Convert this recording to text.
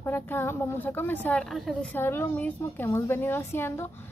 Por acá vamos a comenzar a realizar lo mismo que hemos venido haciendo.